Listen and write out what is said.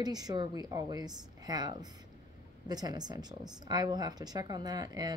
Pretty sure we always have the 10 essentials. I will have to check on that, and